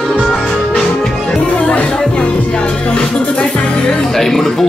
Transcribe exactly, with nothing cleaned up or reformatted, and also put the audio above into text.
Ja, je moet de boel.